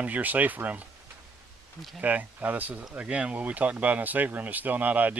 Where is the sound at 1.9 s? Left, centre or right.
Right.